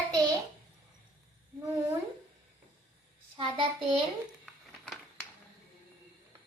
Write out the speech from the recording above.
নুন, সাদা তেল।